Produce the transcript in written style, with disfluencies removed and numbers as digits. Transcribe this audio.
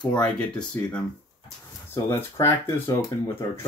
Before I get to see them. So let's crack this open with our